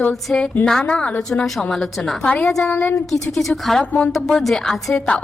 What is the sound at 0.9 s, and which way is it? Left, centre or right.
Speech, left.